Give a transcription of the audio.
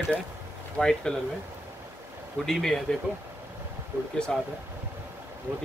है white colour में, hoodie में है, देखो हुड के साथ है, बहुत ही।